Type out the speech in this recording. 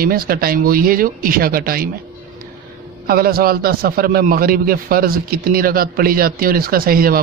है, इसका टाइम वही है जो ईशा का टाइम है। अगला सवाल था, सफ़र में मगरिब के फ़र्ज़ कितनी रकात पढ़ी जाती है और इसका सही जवाब।